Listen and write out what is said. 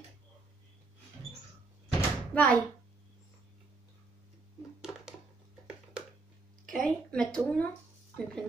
Vai. Ok, metto uno, mi prendo.